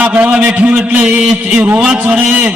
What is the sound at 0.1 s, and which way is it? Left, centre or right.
Speech, right.